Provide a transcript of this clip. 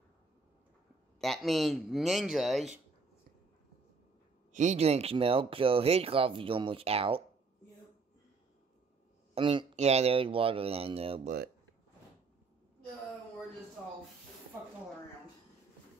That means Ninjas, he drinks milk, so his coffee's almost out. Yep. I mean, yeah, there's water down there, but... We're just all fucked all around.